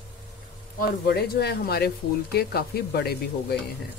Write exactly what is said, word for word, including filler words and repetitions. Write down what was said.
और वड़े जो है हमारे फूल के काफ़ी बड़े भी हो गए हैं।